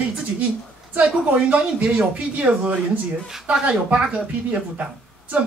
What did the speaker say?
以自己印，在 Google 云端硬碟有 PDF 的连结，大概有8个 PDF 档。正。